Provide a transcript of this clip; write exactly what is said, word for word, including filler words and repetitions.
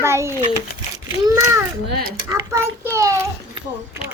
빨리. 엄마. 왜? 아빠.